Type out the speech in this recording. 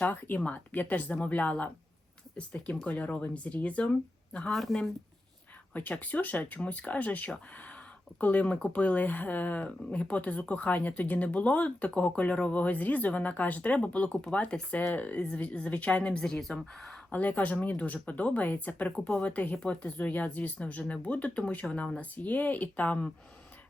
Шах і мат. Я теж замовляла з таким кольоровим зрізом гарним. Хоча Ксюша чомусь каже, що коли ми купили "Гіпотезу кохання", тоді не було такого кольорового зрізу. Вона каже, треба було купувати все звичайним зрізом. Але я кажу, мені дуже подобається. Перекуповувати "Гіпотезу" я, звісно, вже не буду, тому що вона у нас є, і там.